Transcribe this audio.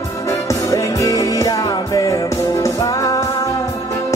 E ngii a me mukar.